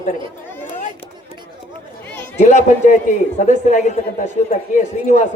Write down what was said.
ಜಿಲ್ಲಾ ಪಂಚಾಯತಿ ಸದಸ್ಯರಾಗಿರ್ತಕ್ಕಂಥ ಶ್ರೀಯುತ ಕೆ ಶ್ರೀನಿವಾಸ್.